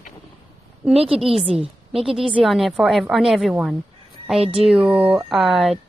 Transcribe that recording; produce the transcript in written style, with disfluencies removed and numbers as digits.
Make it easy. Make it easy on everyone. I do.